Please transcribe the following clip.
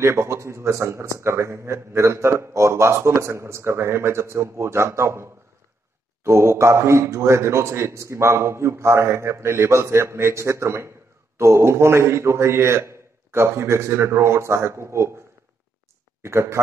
लिए बहुत ही जो है संघर्ष कर रहे हैं निरंतर और वास्तव में संघर्ष कर रहे हैं। मैं जब से उनको जानता हूँ तो वो काफ़ी जो है दिनों से इसकी मांग वो भी उठा रहे हैं अपने लेवल से, अपने क्षेत्र में। तो उन्होंने ही जो है ये काफ़ी वैक्सीनेटरों और सहायकों को इकट्ठा।